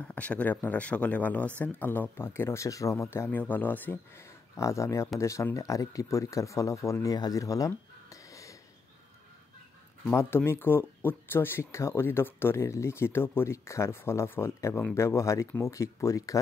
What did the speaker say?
আশা করি আপনারা সকলে ভালো আছেন। আল্লাহ পাকের অশেষ রহমতে আমিও ভালো আছি। আজ আমি আপনাদের সামনে আরেকটি পরীক্ষার ফলাফল নিয়ে হাজির হলাম। মাধ্যমিক ও উচ্চ শিক্ষা অধিদপ্তরের লিখিত পরীক্ষার ফলাফল এবং ব্যবহারিক মৌখিক পরীক্ষার।